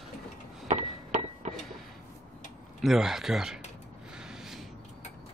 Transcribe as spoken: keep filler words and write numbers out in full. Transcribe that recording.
Oh, God.